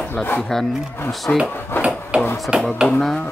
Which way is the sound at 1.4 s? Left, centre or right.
Left.